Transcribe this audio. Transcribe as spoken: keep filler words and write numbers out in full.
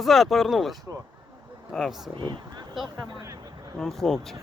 Назад повернулась. А, все. Хто хромає? Он хлопчик.